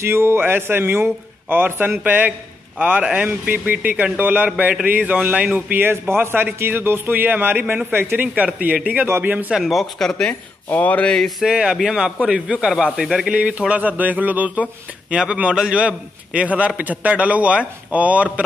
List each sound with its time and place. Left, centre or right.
0.0 s a man's voice: right
2.8 s a man's voice: right
3.3 s speech: right
5.8 s a man's voice: right
8.0 s a man's voice: right
8.7 s a man's voice: right
9.6 s speech: centre
10.7 s a sound: left
11.4 s a man's voice: centre